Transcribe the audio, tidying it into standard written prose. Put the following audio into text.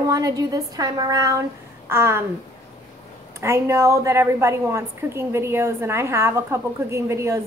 Want to do this time around. I know that everybody wants cooking videos, and I have a couple cooking videos.